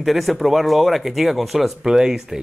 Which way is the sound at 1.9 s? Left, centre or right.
Centre.